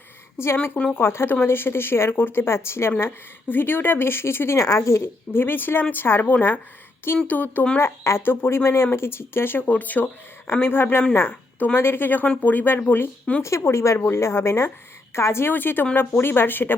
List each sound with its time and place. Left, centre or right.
0.5 s speech: left
3.5 s speech: left
4.5 s speech: left
5.3 s speech: left
7.8 s a woman's voice: left
13.4 s a woman's voice: left
15.5 s speech: left